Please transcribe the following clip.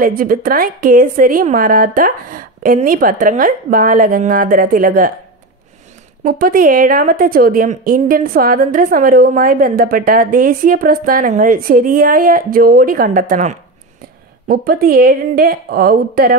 ലജ്പത് റായ്, കേസരി, മറാത്ത എന്നീ പത്രങ്ങൾ ബാലഗംഗാധര തിലക്. 37-ാമത്തെ ചോദ്യം, ഇന്ത്യൻ സ്വാതന്ത്ര്യ സമരവുമായി ബന്ധപ്പെട്ട ദേശീയ പ്രസ്ഥാനങ്ങൾ ശരിയായ ജോഡി കണ്ടെത്തണം. 37-ന്റെ ഉത്തരം.